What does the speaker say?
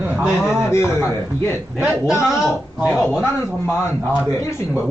아, 네네네. 약간 이게 내가 뺐다가, 원하는 거, 내가 원하는 선만 아, 네. 낄 수 있는 거예요.